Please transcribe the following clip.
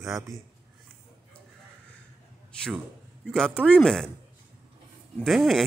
Happy? Shoot, you got three men. Dang.